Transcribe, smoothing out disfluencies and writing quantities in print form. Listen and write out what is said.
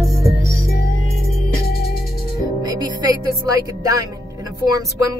Maybe faith is like a diamond, and it forms when